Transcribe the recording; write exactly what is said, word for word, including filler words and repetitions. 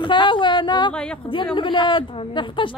خونه ديال البلاد، لحقاش.